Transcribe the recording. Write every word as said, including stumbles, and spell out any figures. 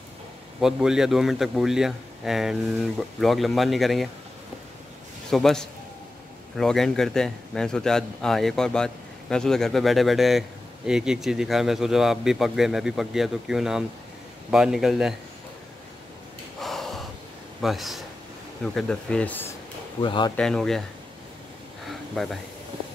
बहुत बोल लिया, दो मिनट तक बोल लिया एंड व्लॉग लंबा नहीं करेंगे। सो बस व्लॉग एंड करते हैं। मैंने सोचा आज, हाँ एक और बात, मैं सोचा घर पे बैठे बैठे एक एक चीज़ दिखा, मैं सोचा आप भी पक गए मैं भी पक गया, तो क्यों ना हम बाहर निकल जाएँ। बस look at the face, पूरा हाथ टैन हो गया। Bye bye.